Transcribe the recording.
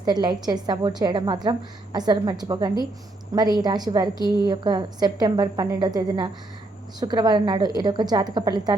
Like చేసి support చేయడం మాత్రం అసలు మర్చిపోకండి. మరి ఈ రాశి వారికి ఈ యొక్క సెప్టెంబర్ 12వ తేదీన శుక్రవారం నాడు ఈ యొక్క జాతక ఫలితాలు.